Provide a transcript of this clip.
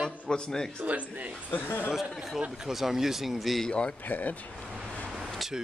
What's next? What's next? Well, it's pretty cool because I'm using the iPad to